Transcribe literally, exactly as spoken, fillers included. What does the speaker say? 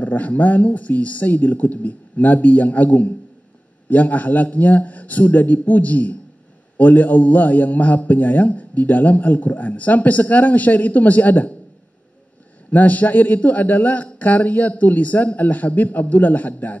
Ar-Rahmanu fi Sayyidil Kutbi. Nabi yang agung, yang akhlaknya sudah dipuji oleh Allah yang Maha Penyayang di dalam Al-Quran. Sampai sekarang syair itu masih ada. Nah, syair itu adalah karya tulisan Al-Habib Abdullah Al-Haddad.